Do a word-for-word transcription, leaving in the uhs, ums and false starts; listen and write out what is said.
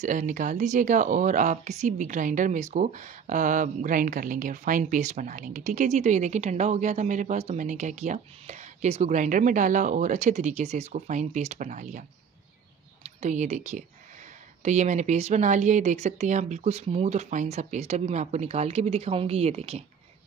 निकाल दीजिएगा और आप किसी भी ग्राइंडर में इसको ग्राइंड कर लेंगे और फाइन पेस्ट बना लेंगे। ठीक है जी। तो ये देखिए ठंडा हो गया था मेरे पास, तो मैंने क्या किया कि इसको ग्राइंडर में डाला और अच्छे तरीके से इसको फाइन पेस्ट बना लिया। तो ये देखिए, तो ये मैंने पेस्ट बना लिया। ये देख सकते हैं आप, बिल्कुल स्मूथ और फाइन सा पेस्ट। अभी मैं आपको निकाल के भी दिखाऊंगी। ये देखें।